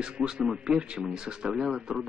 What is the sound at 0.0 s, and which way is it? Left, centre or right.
A man's voice, centre.